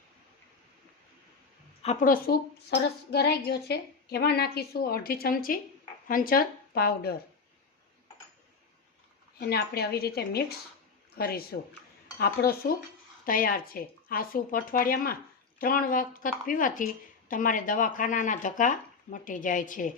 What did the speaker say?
આપણો સૂપ સરસ ગરાઈ ગયો છે. એમાં નાખીશું અડધી ચમચી સંચર પાવડર. એને આપણે આવી રીતે મિક્સ કરીશું. આપણો સૂપ તૈયાર છે. આ સૂપ અઠવાડિયામાં 3 વખત પીવાથી તમારે દવાખાનાના ધક્કા મટી જાય છે.